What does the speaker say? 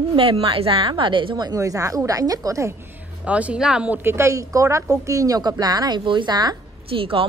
Mềm mại giá và để cho mọi người giá ưu đãi nhất có thể. Đó chính là một cái cây Korat Koki nhiều cặp lá này với giá chỉ có